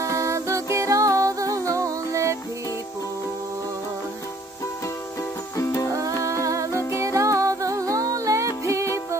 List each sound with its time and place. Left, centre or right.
0.0 s music: right
5.6 s music: left
5.9 s music: right